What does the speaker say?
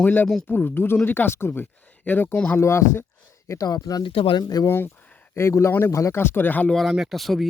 মহিলা এবং পুরুষ দুজনেরই কাজ করবে এরকম হালুয়া আছে, এটাও আপনারা নিতে পারেন। এবং এইগুলো অনেক ভালো কাজ করে হালুয়ার। আমি একটা ছবি।